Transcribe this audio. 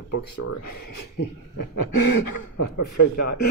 Bookstore. I'm afraid not.